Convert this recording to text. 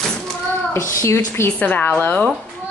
A huge piece of aloe.